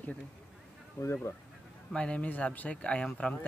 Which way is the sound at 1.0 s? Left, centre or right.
Left.